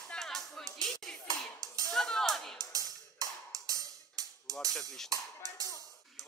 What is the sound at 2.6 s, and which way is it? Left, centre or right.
Music, right.